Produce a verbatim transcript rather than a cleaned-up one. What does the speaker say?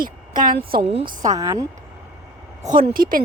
การสงสาร คนที่เป็น